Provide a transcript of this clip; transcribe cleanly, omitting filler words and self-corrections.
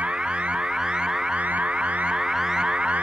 (no speech)